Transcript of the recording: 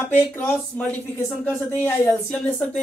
पे cross multiplication कर सकते हैं या एलसीएम ले सकते हैं।